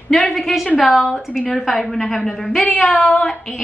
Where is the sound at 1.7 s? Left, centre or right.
Centre.